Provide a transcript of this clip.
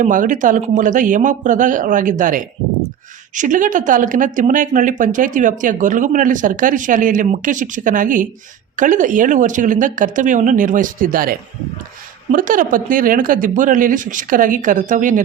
ಮಾಗಡಿ ತಾಲೂಕು ಮೂಲದ ಹೇಮಾಪುರದವರಾಗಿದ್ದಾರೆ. ಶಿಡ್ಲಘಟ್ಟ ತಾಲೂಕಿನ ತಿಮ್ಮನಾಯಕನಹಳ್ಳಿ ಪಂಚಾಯಿತಿ ವ್ಯಾಪ್ತಿಯ ಗೊರ್ಲಗುಮ್ಮನಹಳ್ಳಿ ಸರ್ಕಾರಿ ಶಾಲೆಯಲ್ಲಿ ಮುಖ್ಯ ಶಿಕ್ಷಕನಾಗಿ ಕಳೆದ 7 ವರ್ಷಗಳಿಂದ ಕರ್ತವ್ಯವನ್ನು ನಿರ್ವಹಿಸುತ್ತಿದ್ದಾರೆ. ಮೃತರ ಪತ್ನಿ ರೇಣುಕಾ ದಿಬ್ಬೂರಹಳ್ಳಿಯಲ್ಲಿ ಶಿಕ್ಷಕರಾಗಿ ಕರ್ತವ್ಯ.